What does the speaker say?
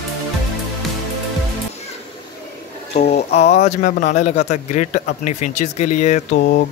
तो आज मैं बनाने लगा था ग्रिट अपनी फिंचेस के लिए। तो